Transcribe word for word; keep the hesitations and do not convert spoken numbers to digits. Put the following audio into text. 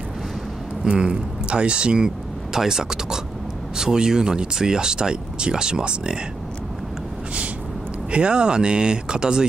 うん、耐震対策とかそういうのに費やしたい気がしますね。部屋がね、片付い